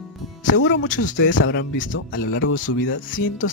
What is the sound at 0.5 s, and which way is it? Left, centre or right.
Speech, left.